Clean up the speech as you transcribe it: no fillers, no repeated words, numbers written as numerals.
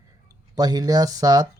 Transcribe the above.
पहिल्या 7.